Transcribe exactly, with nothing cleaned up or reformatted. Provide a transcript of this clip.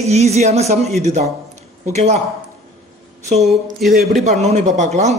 ஈஸியான சம் இதுதான். ஓகேவா? ஸோ இதை எப்படி பண்ணணும்னு இப்போ பார்க்கலாம்.